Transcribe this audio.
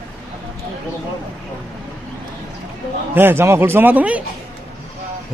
হ্যাঁ, জামা খুলছো মা তুমি?